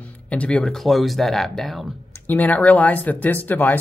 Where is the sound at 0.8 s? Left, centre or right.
Centre.